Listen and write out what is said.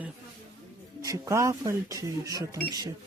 Чи кафель, чи що там ще.